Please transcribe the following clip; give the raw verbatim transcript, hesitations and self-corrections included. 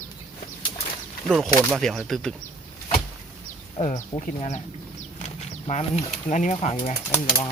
โดนโคลนป่ะเสียงตึกตึก เออ กูคิดงั้นแหละ ไม้มันอันนี้มันขวางอยู่ไงแล้วมึงจะลอง